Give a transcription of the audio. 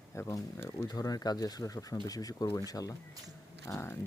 এবং ওই ধরনের কাজই আসলে সবসময় বেশি বেশি করবো ইনশাল্লাহ।